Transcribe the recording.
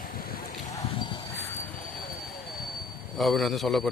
அப்படின்னு வந்து சொல்லப்படுது.